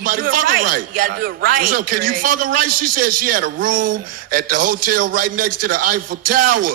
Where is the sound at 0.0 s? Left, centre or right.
Right.